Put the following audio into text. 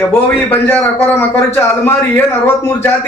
ಬೋವಿ, ಬಂಜಾರ, ಕೊರಮ, ಕೊರಚ, ಅಲ್ಮಾರಿ ಏನ್ 63 ಜಾತಿ.